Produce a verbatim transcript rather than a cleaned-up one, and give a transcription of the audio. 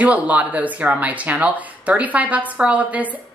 Do a lot of those here on my channel. thirty-five bucks for all of this.